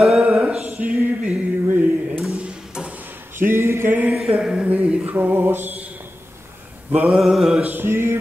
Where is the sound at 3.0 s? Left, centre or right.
Right.